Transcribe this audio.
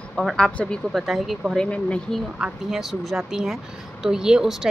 और आप सभी को पता है कि कोहरे में नहीं आती हैं, सूख जाती हैं। तो ये उस टाइप।